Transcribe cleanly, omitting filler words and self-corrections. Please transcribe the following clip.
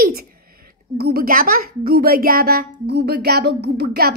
Gooba Gaba, Gooba Gaba, Gooba Gaba, Gooba Gaba.